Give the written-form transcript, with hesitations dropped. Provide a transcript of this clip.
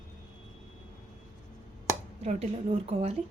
రోటిలో నూరుకోవాలి.